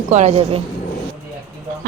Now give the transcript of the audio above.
করা যাবে।